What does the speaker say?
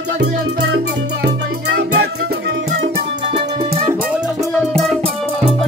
دوزخ اندر۔